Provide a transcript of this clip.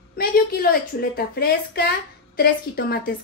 Medio kilo de chuleta fresca, 3 jitomates.